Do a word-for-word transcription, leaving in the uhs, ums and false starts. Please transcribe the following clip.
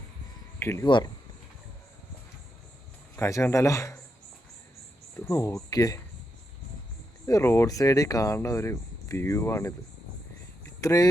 കിളി പറ കാഴ്ച കണ്ടാലോ? ഇത് നോക്കിയേ, ഇത് റോഡ് സൈഡിൽ കാണുന്ന ഒരു വ്യൂ ആണിത്. ഇത്രയും.